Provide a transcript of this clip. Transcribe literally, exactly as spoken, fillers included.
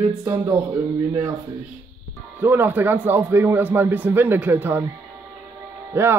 Wird's dann doch irgendwie nervig. So, nach der ganzen Aufregung erstmal ein bisschen Wände klettern. Ja.